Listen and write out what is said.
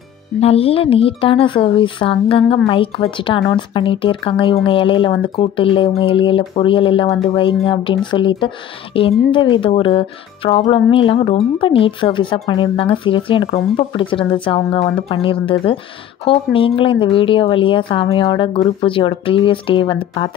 நல்ல நீட்டான சர்வீஸ். அங்கங்கே மைக் வச்சுட்டு அனௌன்ஸ் பண்ணிகிட்டே இருக்காங்க, இவங்க இலையில வந்து கூட்டு இல்லை, இவங்க இலையில பொரியல் இல்லை, வந்து வைங்க அப்படின்னு சொல்லிட்டு எந்த வித ஒரு ப்ராப்ளமுமே இல்லாமல் ரொம்ப நீட் சர்வீஸாக பண்ணியிருந்தாங்க. சீரியஸ்லி எனக்கு ரொம்ப பிடிச்சிருந்துச்சு அவங்க வந்து பண்ணியிருந்தது. ஹோப் நீங்களும் இந்த வீடியோ வழியாக சாமியோட குரு பூஜையோட ப்ரீவியஸ் டே வந்து பார்த்து.